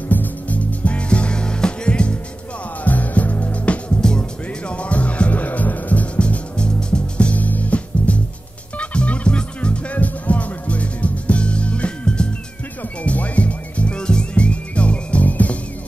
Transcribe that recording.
Leaving at gate 5 for Vadar 12. Would Mr. Tez Armagladian please pick up a white courtesy telephone?